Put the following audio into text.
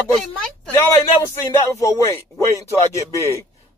Y'all ain't never seen that before. Wait, wait until I get big.